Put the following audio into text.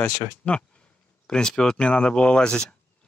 Ну, в принципе, вот мне надо было лазить.